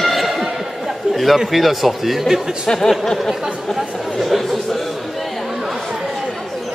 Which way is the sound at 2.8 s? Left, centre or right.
Centre.